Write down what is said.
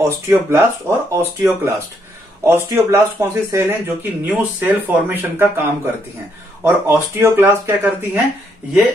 Osteoblast और osteoclast. Osteoblast कौन सी cell है? जो कि new cell formation का काम करती हैं। और ऑस्टियोक्लास्ट क्या करती हैं? ये